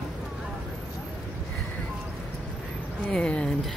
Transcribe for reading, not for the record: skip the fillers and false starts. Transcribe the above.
And